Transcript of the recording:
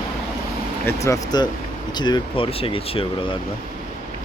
Etrafta ikide bir Porsche geçiyor buralarda.